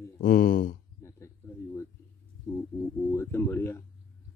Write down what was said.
Natakiwa uweke mbolea.